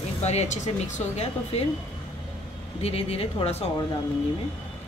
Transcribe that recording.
एक बार ये अच्छे से मिक्स हो गया तो फिर धीरे धीरे थोड़ा सा और डालूँगी मैं।